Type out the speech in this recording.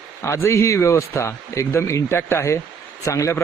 आजही ही व्यवस्था एकदम इंटॅक्ट आहे, चांगल्या.